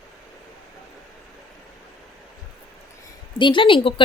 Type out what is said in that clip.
దీంట్లో నేను ఇంకొక